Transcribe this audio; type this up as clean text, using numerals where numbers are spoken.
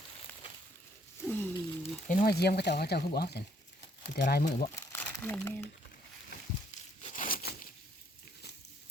เห็นห้อยเจียมเขาเจ้าคือบ่เอาเส้น แต่ลายมือบ่ แม่นแม่น